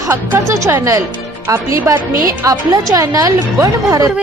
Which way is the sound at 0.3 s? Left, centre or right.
Right.